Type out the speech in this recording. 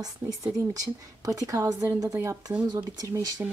İstediğim için patik ağızlarında da yaptığımız o bitirme işlemi.